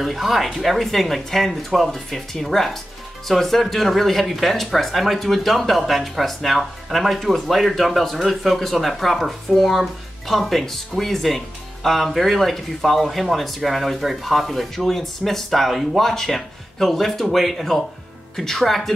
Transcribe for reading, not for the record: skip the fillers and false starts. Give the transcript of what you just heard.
Really high. Do everything like 10 to 12 to 15 reps. So instead of doing a really heavy bench press, I might do a dumbbell bench press now, and I might do it with lighter dumbbells and really focus on that proper form, pumping, squeezing. Very like if you follow him on Instagram, I know he's very popular, Julien Smith style. You watch him, he'll lift a weight and he'll contract it.